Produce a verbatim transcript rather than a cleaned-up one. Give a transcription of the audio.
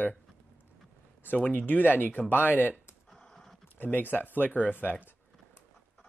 So when you do that and you combine it, it makes that flicker effect.